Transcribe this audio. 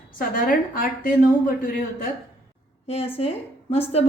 साधारण 8 ते 9 भटुरे होतात. हे असे मस्त.